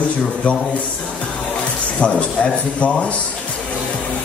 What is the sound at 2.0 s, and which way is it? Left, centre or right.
A man's voice, left.